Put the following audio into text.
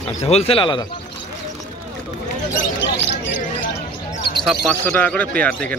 আচ্ছা, হোলসেল আলাদা। সব 500 টাকা করে পেয়ার দেখে।